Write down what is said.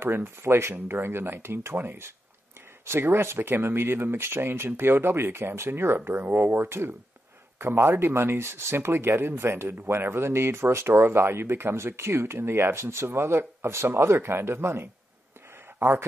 Hyperinflation during the 1920s. Cigarettes became a medium of exchange in POW camps in Europe during World War II. Commodity monies simply get invented whenever the need for a store of value becomes acute in the absence of some other kind of money. Our